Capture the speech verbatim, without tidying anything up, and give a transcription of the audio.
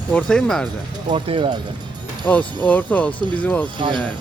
Ortayı mı verdi? Ortaya verdi. Olsun, orta olsun, bizim olsun Aynen. yani.